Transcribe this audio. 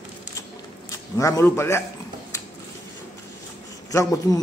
ꯉꯥ ꯃꯔꯨ ꯄꯜꯂꯦ꯫ ꯆꯥꯛ ꯃꯇꯨꯝ꯫